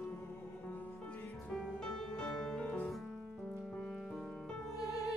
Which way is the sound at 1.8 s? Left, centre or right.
Centre.